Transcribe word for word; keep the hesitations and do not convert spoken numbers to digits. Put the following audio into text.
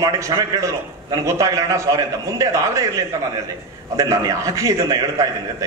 ಮಾಡಿ ಕ್ಷಮೆ ಕೇಳಿದ್ರು, ನನ್ಗೆ ಗೊತ್ತಾಗಿಲ್ಲ ಅಣ್ಣ ಸಾರಿ ಅಂತ. ಮುಂದೆ ಅದಾಗದೇ ಇರಲಿ ಅಂತ ನಾನು ಹೇಳಿದೆ. ಅದೇ ನಾನು ಯಾಕೆ ಇದನ್ನ ಹೇಳ್ತಾ ಇದ್ದೀನಿ ಅಂದ್ರೆ.